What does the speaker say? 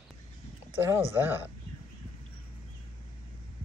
What the hell is that?